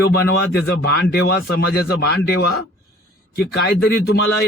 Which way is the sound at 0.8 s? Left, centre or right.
Left.